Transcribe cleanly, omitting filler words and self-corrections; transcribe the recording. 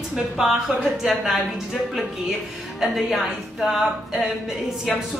Mae bach o'r hyder 'na fi wedi datblygu yn y iaith a es i am.